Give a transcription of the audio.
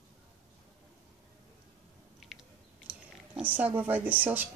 Essa água vai descer aos